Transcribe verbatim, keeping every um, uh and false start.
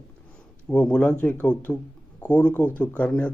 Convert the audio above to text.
व मुलांचे कौतुक कोण कौतुक करण्यात.